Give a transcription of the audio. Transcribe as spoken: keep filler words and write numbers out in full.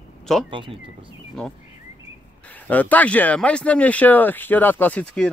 Co? Pauzni to prostě. No. E, takže Meissner mě chtěl, chtěl dát klasicky.